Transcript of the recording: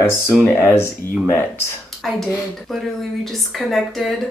As soon as you met. I did. Literally, we just connected.